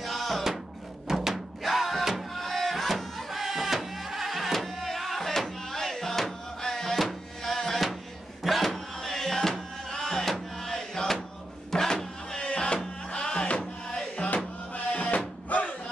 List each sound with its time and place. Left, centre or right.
0.0 s music: centre
14.1 s music: left